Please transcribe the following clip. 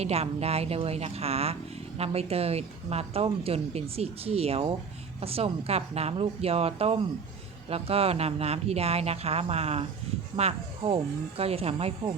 ดำได้ด้วยนะคะนำใบเตยมาต้มจนเป็นสีเขียว ผสมกับน้ำลูกยอต้ม แล้วก็นำน้ำที่ได้นะคะมาหมักผมก็จะทำให้ผม